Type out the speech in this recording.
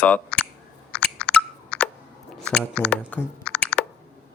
Saat. Saat ne alaka?